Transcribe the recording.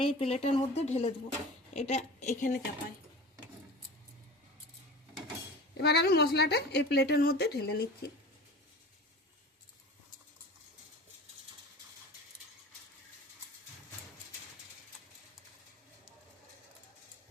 এই প্লেটের মধ্যে ঢেলে দেবো। এটা এখানে চাপাই। এবার আমি মশলাটা এই প্লেটের মধ্যে ঢেলে নিচ্ছি।